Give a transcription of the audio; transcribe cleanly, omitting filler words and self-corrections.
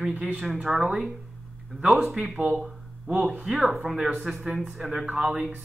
Communication internally, those people will hear from their assistants and their colleagues.